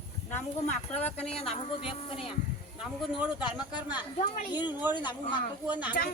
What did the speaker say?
ನಮಗೂ ಮಕ್ಕಳವ ಕಣಯ್ಯ, ನಮಗೂ ಬೇಕು ಕಣಯ್ಯ. ನಮಗೂ ನೋಡು ಧರ್ಮಕರ್ಮ ನೀನು ನೋಡಿ, ನಮಗೂ ಮಕ್ಳಿಗೂ ನಮಗೂ.